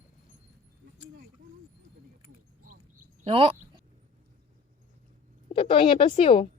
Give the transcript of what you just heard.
หนู จะตัวใหญ่ปลาซิว